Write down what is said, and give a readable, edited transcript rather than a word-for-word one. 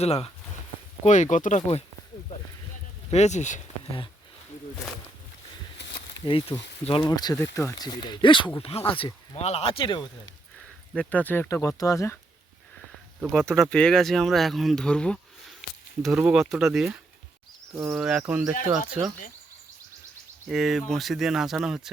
লাগা। কই গর্তটা কই পেয়েছিস? হ্যাঁ, এই তো জল উঠছে দেখতে পাচ্ছি। এ সগু মাল আছে, মাল আছে রে ওথায়। দেখতে পাচ্ছি একটা গর্ত আছে, তো গর্তটা পেয়ে গেছি আমরা, এখন ধরবো গর্তটা দিয়ে। তো এখন দেখতে পাচ্ছ এই বড়শি দিয়ে নাচানো হচ্ছে।